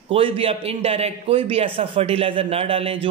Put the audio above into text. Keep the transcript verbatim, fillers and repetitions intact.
कोई भी आप इनडायरेक्ट कोई भी ऐसा फर्टिलाइज़र ना डालें जो।